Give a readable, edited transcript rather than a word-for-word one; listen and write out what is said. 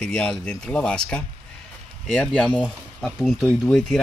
Materiale dentro la vasca e abbiamo appunto i due